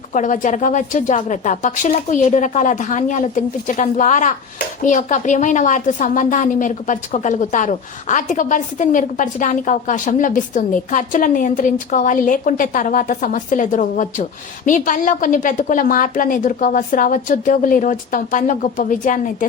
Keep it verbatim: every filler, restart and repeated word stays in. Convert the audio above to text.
గొడవ జరగవచ్చు, జాగ్రత్త. పక్షులకు ఏడు రకాల ధాన్యాలు తినిపించడం ద్వారా మీ యొక్క ప్రియమైన వారితో సంబంధాన్ని మెరుగుపరుచుకోగలుగుతారు. ఆర్థిక పరిస్థితిని మెరుగుపరచడానికి అవకాశం లభిస్తుంది. ఖర్చులను నియంత్రించుకోవాలి, లేకుంటే తర్వాత సమస్యలు ఎదురవ్వచ్చు. మీ పనిలో కొన్ని ప్రతికూల మార్పులను ఎదుర్కోవాల్సి రావచ్చు. ఉద్యోగులు ఈ రోజు తమ పనిలో గొప్ప విజయాన్ని అయితే.